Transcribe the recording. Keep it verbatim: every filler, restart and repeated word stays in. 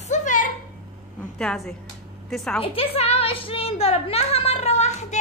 صفر. ممتازة. تسعة تسعة وعشرين ضربناها مرة واحدة.